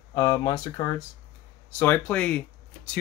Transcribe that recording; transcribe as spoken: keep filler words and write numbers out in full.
uh, monster cards. So I play.